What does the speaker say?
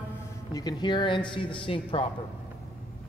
You can hear and see the sink proper.